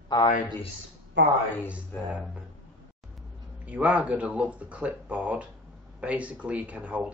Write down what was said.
I despise them. You are going to love the clipboard. Basically, you can hold